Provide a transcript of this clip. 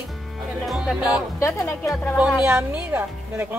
Tenemos que trabajar. Usted tiene que ir a trabajar. Con mi amiga.